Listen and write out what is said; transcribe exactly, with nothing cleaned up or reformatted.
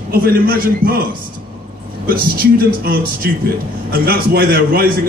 Of an imagined past. But students aren't stupid, and that's why they're rising.